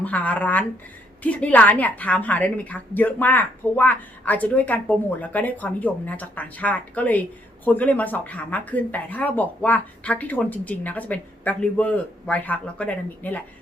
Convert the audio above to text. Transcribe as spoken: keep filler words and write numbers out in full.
หาร้านที่ที่ร้านเนี่ยถามหา Dynamic Truck เยอะมาก เพราะว่าอาจจะด้วยการโปรโมทแล้วก็ได้ความนิยมนะจากต่างชาติ ก็เลยคนก็เลยมาสอบถามมากขึ้น แต่ถ้าบอกว่า truck ที่ทนจริงๆนะก็จะเป็น Black River Wildtrak แล้วก็ Dynamic นี่แหละ